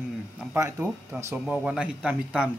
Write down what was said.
Nampak itu transformer warna hitam-hitam.